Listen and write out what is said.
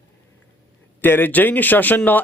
ત્યારે જૈન શાસનના